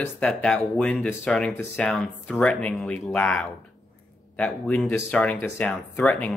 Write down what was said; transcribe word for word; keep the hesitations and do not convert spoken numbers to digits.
That that wind is starting to sound threateningly loud. That wind is starting to sound threateningly.